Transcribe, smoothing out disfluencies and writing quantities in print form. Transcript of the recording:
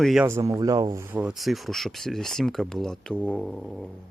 І я замовляв цифру, щоб сімка була, то.